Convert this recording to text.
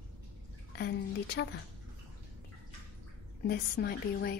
And each other. This might be a way.